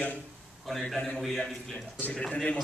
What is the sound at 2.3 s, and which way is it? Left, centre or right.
Speech, left.